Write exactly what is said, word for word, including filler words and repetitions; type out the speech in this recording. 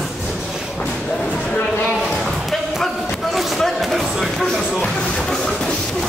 Cansou, já cansou.